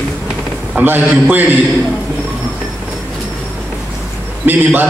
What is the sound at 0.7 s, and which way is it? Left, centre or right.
Speech, right.